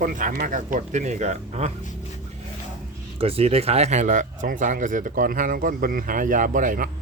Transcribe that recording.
คนถามมากกับกดที่นี่ก็เนาะ ก็สิได้ขายให้ละสงสารเกษตรกรห้าน้องก้นเพิ่นหายาบ่ได้เนาะ